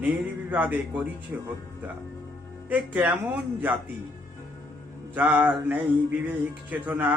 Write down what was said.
নির্বিবাদে করিছে হত্যা। এ কেমন জাতি, যার নেই বিবেক চেতনা।